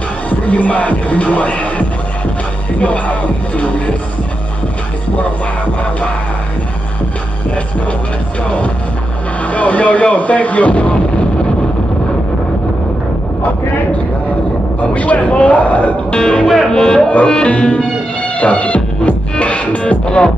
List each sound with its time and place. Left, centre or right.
0.3 s music: left
8.5 s music: left
14.8 s music: left
16.1 s speech: left
16.7 s music: centre
17.1 s music: left